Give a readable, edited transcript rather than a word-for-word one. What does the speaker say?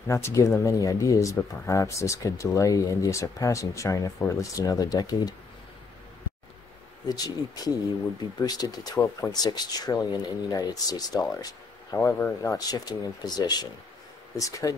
Not to give them any ideas, but perhaps this could delay India surpassing China for at least another decade. The GDP would be boosted to 12.6 trillion in United States dollars, however, not shifting in position. This could